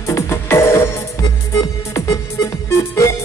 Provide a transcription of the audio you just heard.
(no speech)